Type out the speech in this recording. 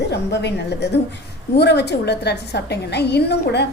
ரொம்பவே நல்லது. அதுவும் ஊற வச்சு உலர் திராட்சை சாப்பிட்டீங்கன்னா இன்னும் கூட